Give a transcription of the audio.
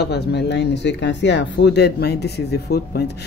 As my lining, so you can see I folded mine. This is the fold point.